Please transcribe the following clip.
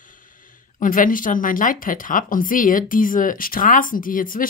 Und wenn ich dann mein Lightpad habe und sehe diese Straßen, die hier zwischen